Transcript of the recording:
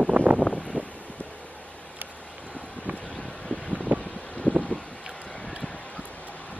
(no speech)